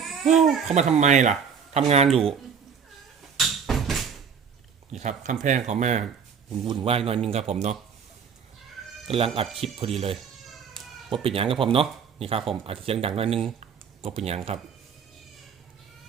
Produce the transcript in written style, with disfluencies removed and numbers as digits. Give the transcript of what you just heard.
โอ้เข้ามาทำไมล่ะทำงานอยู่ นี่ครับคำแพงของแม่วุ่นวายหน่อยนึงครับผมเนาะ กำลังอัดคลิปพอดีเลย ว่าเป็นหยังครับผมเนาะนี่ครับผมอาจจะเสียงดังหน่อยนึงว่าเป็นหยังครับ